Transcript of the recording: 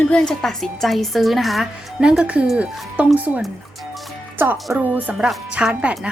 เพื่อนๆจะตัดสินใจซื้อนะคะ นั่นก็คือตรงส่วน เจาะรูสำหรับชาร์จแบตนะ